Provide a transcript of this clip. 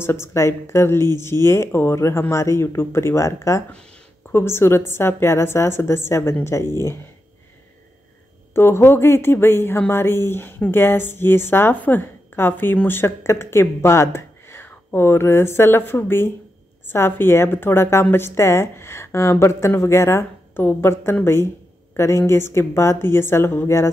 Subscribe कर लीजिए और हमारे यूट्यूब परिवार का खूबसूरत सा प्यारा सा सदस्य बन जाइए। तो हो गई थी भाई हमारी गैस ये साफ़ काफ़ी मुशक्क़त के बाद, और सलफ़ भी साफ़ ही है। अब थोड़ा काम बचता है बर्तन वगैरह, तो बर्तन भाई करेंगे इसके बाद ये सल्फ वगैरह।